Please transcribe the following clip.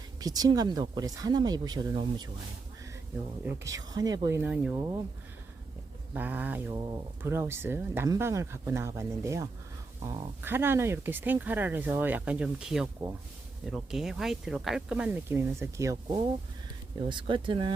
비침감도 없고 그래서 하나만 입으셔도 너무 좋아요. 이렇게 시원해 보이는 요 브라우스 남방을 갖고 나와 봤는데요. 카라는 이렇게 스텐 카라라서 약간 좀 귀엽고 이렇게 화이트로 깔끔한 느낌이면서 귀엽고, 요 스커트는